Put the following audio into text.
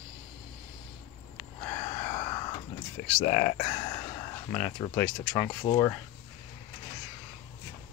I'm gonna fix that. I'm gonna have to replace the trunk floor.